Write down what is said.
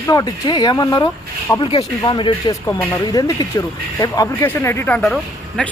Note ఇచ్చి ఏమన్నారు? Application form edit చేసుకోమన్నారు. ఇది ఎందుకు ఇచ్చారు? అప్లికేషన్ ఎడిట్ అంటారు. నెక్స్ట్.